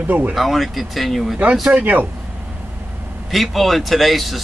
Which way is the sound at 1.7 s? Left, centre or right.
Right.